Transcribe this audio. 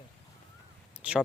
Tso.